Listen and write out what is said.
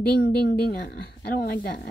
Ding, ding, ding. I don't like that.